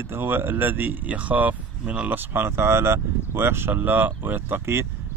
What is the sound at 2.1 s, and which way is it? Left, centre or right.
Speech, right.